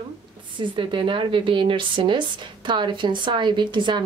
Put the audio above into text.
Siz de dener ve beğenirsiniz. Tarifin sahibi Gizem.